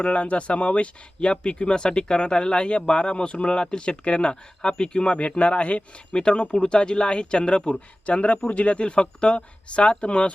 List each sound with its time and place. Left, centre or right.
0.0 s speech: left
6.1 s speech: left